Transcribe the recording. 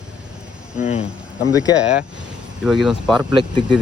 ನಮ್ಮದಕ್ಕೆ ಇವಾಗ ಇದೊಂದು spark plug ತೆಗ್ದಿದ್ದೀನಿ.